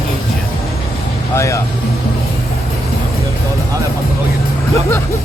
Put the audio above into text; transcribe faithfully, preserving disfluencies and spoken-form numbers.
A ja. Pierdolę, ale patologia.